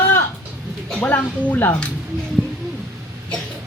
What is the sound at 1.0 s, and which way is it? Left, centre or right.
Speech, left.